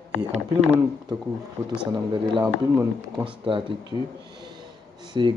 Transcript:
E anpil moun, tankou foto sa n ap gade la, anpil moun konstate ke se.